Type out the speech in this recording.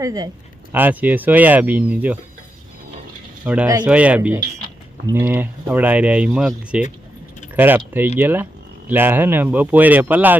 આ છે સોયાબીન, જો આપડા સોયાબીન ને આપડા આ મગ છે, ખરાબ થઈ ગયેલા. એટલે આ હે ને બપોરે પલા.